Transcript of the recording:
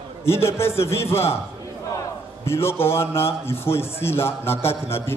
UDPS viva! Biloko wana il faut esila na kati na bino.